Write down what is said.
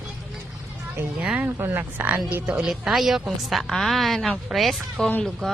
Ayan, kung saan dito ulit tayo, kung saan ang preskong lugar.